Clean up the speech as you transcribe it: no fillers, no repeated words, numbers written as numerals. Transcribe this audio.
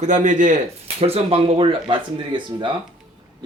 그 다음에 이제 결선 방법을 말씀드리겠습니다.